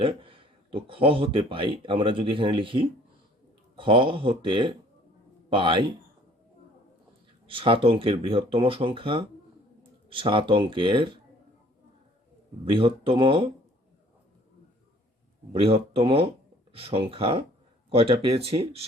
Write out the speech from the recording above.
তো খ হতে পাই, আমরা যদি এখানে লিখি খ হতে পাই 7 অঙ্কের বৃহত্তম সংখ্যা, 7 অঙ্কের বৃহত্তম সংখ্যা কয়টা পেয়েছি?